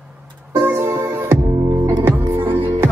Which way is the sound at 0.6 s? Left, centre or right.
Right.